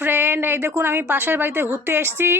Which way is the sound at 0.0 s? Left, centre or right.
Right.